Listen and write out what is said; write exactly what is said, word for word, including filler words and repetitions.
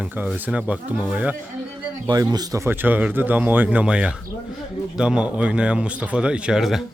Kahvesine baktım ovaya. Bay Mustafa çağırdı dama oynamaya. Dama oynayan Mustafa da içeride.